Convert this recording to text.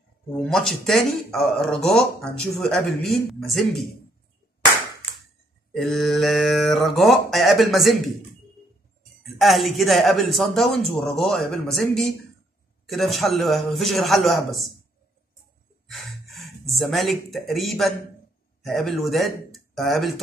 والماتش التاني الرجاء هنشوفه يقابل مين؟ مازيمبي. الرجاء هيقابل مازيمبي. الأهلي كده هيقابل صن داونز، والرجاء هيقابل مازيمبي. كده مفيش حل، مفيش غير حل واحد بس. الزمالك تقريبا هيقابل الوداد، هيقابل.